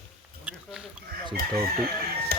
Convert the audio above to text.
Sit out.